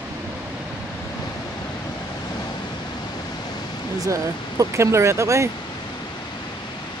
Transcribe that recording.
There's a Port Kembla out that way.